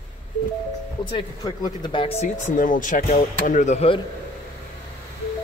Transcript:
We'll take a quick look at the back seats and then we'll check out under the hood.